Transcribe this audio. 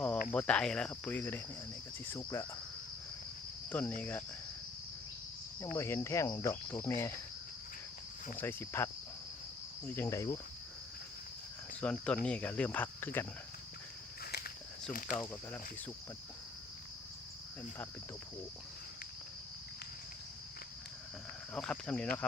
บ่ตายแล้วครับ ปุ๋ยก็ได้นี่ อันนี้ก็สิสุกแล้ว ต้นนี้ก็ยังบ่เห็นแทงดอกตัวแม่ สงสัยสิพักหรือจั่งใดบุ ส่วนต้นนี้ก็เริ่มพักคือกัน ซุมเก่าก็กำลังสิสุกหมด เริ่มพักเป็นตัวผู้ เอาครับ ส่ำนี้เนาะครับ